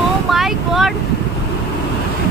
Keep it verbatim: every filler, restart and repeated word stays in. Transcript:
Oh my God.